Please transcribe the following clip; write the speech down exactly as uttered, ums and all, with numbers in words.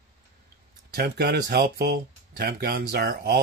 Temp gun is helpful. Temp guns are all.